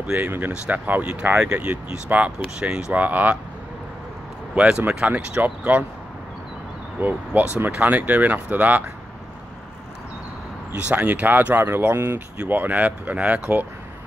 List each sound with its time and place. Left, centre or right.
0.0 s speech: centre
1.5 s speech: centre
4.6 s speech: centre
7.0 s speech: right
10.8 s speech: centre
12.4 s speech: centre